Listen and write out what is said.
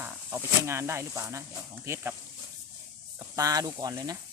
เอาไปใช้งานได้หรือเปล่านะ เดี๋ยวลอง test กับตาดูก่อนเลยนะ